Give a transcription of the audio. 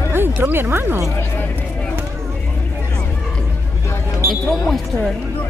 Ay, entró mi hermano. Entró nuestro hermano.